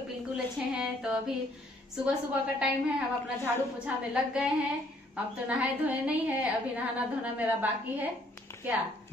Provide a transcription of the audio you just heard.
बिल्कुल अच्छे हैं। तो अभी सुबह सुबह का टाइम है, हम अपना झाड़ू पोछा में लग गए हैं। अब तो नहाए धोए नहीं है, अभी नहाना धोना मेरा बाकी है क्या।